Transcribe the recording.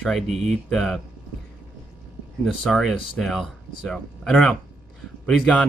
Tried to eat the Nassarius snail, so I don't know. But he's gone.